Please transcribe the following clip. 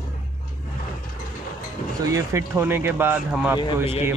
तो ये फिट होने के बाद हम आपको इसकी।